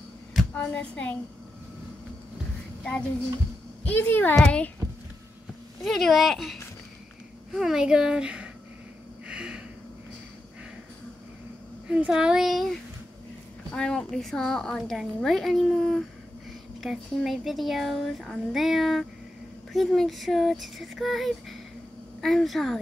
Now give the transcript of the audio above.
On this thing. That is an easy way to do it. Oh my god. I'm sorry. I won't be saw on Danny White anymore. If you guys see my videos on there, please make sure to subscribe. I'm sorry.